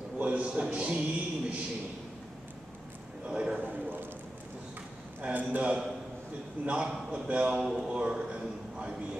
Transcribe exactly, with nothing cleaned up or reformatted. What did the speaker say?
Was a G E machine. And later Honeywell. And uh, it, not a Bell or an I B M.